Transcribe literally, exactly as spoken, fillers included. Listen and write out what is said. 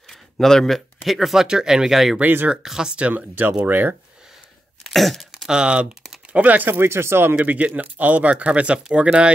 Another Hate Reflector, and we got a Razor Custom Double Rare. uh, over the next couple weeks or so, I'm gonna be getting all of our Cardfight stuff organized.